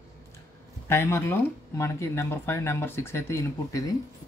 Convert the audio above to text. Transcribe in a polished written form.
టైమర్లో మనకి number 5, number 6 అయితే input ఇది.